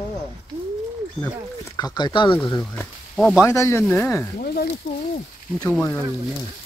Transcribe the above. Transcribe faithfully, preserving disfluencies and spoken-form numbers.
근데 가까이 따는 것을 봐요. 어, 많이 달렸네. 많이 달렸어. 엄청 많이 달렸네.